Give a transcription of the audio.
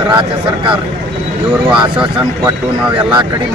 ರಾಜ್ಯ ಸರ್ಕಾರ ಇವರು ಆಶ್ವಾಸನೆ ಕೊಟ್ಟು ನಾವೆಲ್ಲ ಕಡೆ.